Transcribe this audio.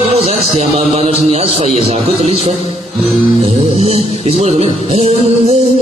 Moa zany tsy dia ambanimbany ohatry ny azy fa ezahako eto ilay izy fa izy moa rehefa hoe.